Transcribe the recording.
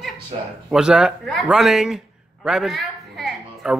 What's that? Running. Rabbit.